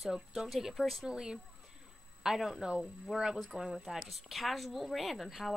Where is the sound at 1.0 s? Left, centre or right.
Centre.